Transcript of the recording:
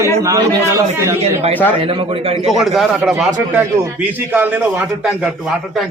4 sir, ఇంకొకటి sir, అక్కడ water tank BC కాలనీలో వాటర్ ట్యాంక్.